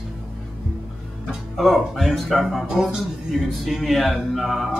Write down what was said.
Hello, my name is Scott Von Hofen. You can see me at